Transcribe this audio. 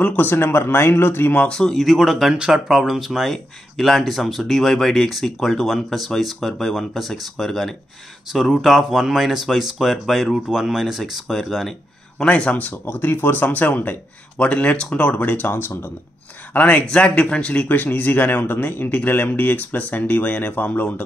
Question number 9లో 3 marks. ఇది కూడా gun shot problems ఉన్నాయి. ఇలాంటి sums dy by dx equal to 1 plus y square by 1 plus x square కానీ, so root of 1 minus y square by root 1 minus x square కానీ ఉన్నాయి sums. ఒక 3-4 సమ్సే ఉంటాయి, వాటిని నేర్చుకుంటే ఒకటి పడే ఛాన్స్ ఉంటుంది. అలానే exact differential equation ఈజీగానే ఉంటుంది. Integral Mdx plus NDY అనే ఫామ్లో ఉంటుంది.